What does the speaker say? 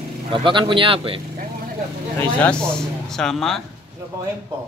Bapak kan punya apa ya? Rizas sama.